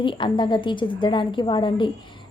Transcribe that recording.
అందంగా తీర్చిదిద్దడానికి వాడండి.